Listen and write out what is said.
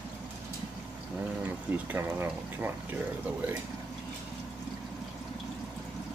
And look who's coming out. Come on, get out of the way.